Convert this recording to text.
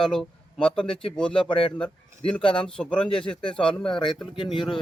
మొత్తం తెచ్చి బోధులో పడేస్తున్నారు. దీనికి అదంతా శుభ్రం చేసేస్తే చాలు, మేము రైతులకి నీరు.